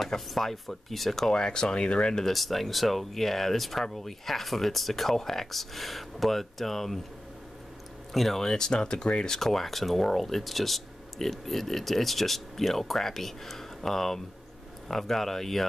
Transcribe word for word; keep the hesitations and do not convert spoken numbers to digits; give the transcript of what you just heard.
Like a five foot piece of coax on either end of this thing. So yeah, it's probably half of it's the coax, but um, you know, and it's not the greatest coax in the world. It's just it, it, it it's just, you know, crappy. Um, I've got a uh,